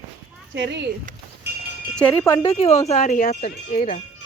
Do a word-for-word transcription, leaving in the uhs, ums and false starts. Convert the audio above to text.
Cherry cherry పండుకి ఒకసారి వేస్తాడు, వేయరా.